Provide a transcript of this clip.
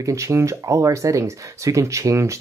We can change all our settings. So we can change